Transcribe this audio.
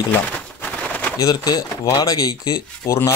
இதற்கு வாடகைக்கு ஒரு நாள்.